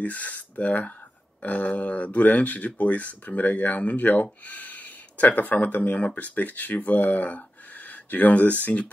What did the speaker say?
Durante e depois da Primeira Guerra Mundial. De certa forma também é uma perspectiva, digamos assim, de